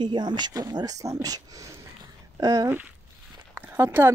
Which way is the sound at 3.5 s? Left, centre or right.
Right.